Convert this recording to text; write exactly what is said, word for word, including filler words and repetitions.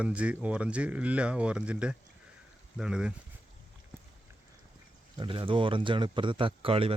Orange orange ഇല്ല, ഓറഞ്ചിന്റെ ഇതാണിത് കണ്ടില്ലേ, അത് ഓറഞ്ചാണ്. ഇപ്പുറത്ത് തക്കാളി.